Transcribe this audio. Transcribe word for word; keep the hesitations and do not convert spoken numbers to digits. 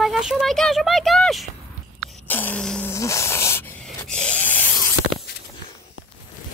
My gosh, oh my gosh, oh my gosh!